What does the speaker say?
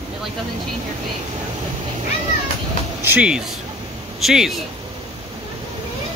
It like doesn't change your face. Cheese. Cheese.